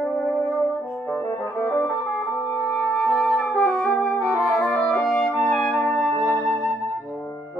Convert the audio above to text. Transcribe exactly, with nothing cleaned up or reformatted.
まだまだまだまだまだ。